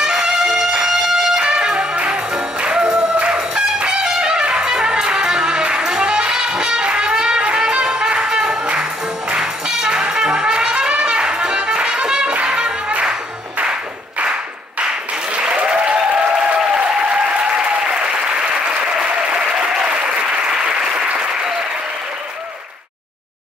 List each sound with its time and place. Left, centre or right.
0.0 s music: centre
15.3 s applause: right